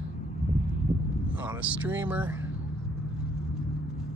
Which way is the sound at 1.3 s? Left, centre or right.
Centre.